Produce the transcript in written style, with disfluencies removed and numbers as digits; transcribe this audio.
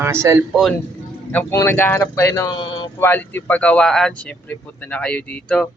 Mga cellphone. Yan, kung naghahanap kayo ng quality pagawaan, syempre punta na kayo dito.